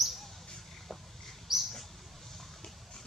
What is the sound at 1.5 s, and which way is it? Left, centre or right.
Mouse, centre.